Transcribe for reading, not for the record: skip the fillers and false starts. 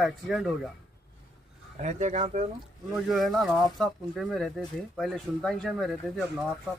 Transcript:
Accident हो गया। रहते कहाँ पे उन्होंने? उन्होंने जो है ना नवाब साहब कुंटे में रहते थे, पहले सुल्तानशाह में रहते थे, अब नवाब साहब।